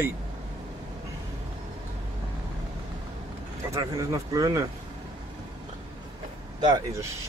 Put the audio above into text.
I don't think there's enough glue in there. That is a